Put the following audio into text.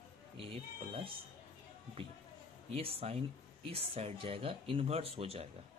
A plus B. ये sign इस side जाएगा, इन्वर्स हो जाएगा।